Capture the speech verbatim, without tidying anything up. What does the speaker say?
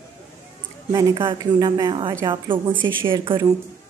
मैंने कहा क्यों ना मैं आज आप लोगों से शेयर करूं।